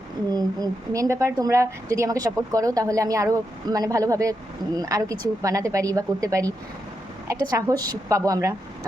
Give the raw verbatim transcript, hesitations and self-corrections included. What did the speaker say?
Main ব্যাপার, তোমরা যদি আমাকে সাপোর্ট করো তাহলে আমি আরও মানে ভালোভাবে আরও কিছু বানাতে পারি বা করতে পারি, একটা সাহস পাবো আমরা।